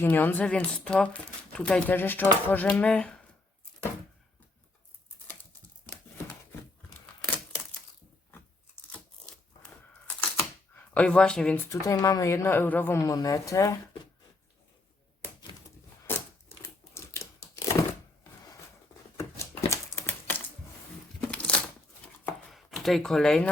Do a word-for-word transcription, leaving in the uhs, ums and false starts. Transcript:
Pieniądze, więc to tutaj też jeszcze otworzymy. Oj właśnie, więc tutaj mamy jednoeurową monetę. Tutaj kolejna.